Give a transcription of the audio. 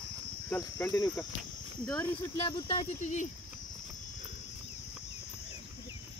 चल, कंटिन्यू कर. दोरी सुटल्या बुटाची तुझी.